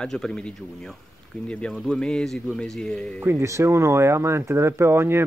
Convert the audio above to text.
Maggio, primi di giugno. Quindi abbiamo 2 mesi, 2 mesi e... Quindi se uno è amante delle peonie,